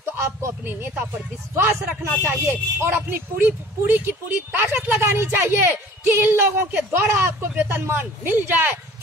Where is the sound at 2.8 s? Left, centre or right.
Right.